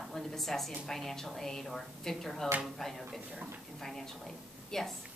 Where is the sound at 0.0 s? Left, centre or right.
Centre.